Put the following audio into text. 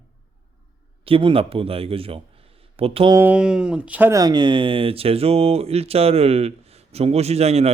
기분 나쁘다 이거죠. 보통 차량의 제조 일자를 중고시장이나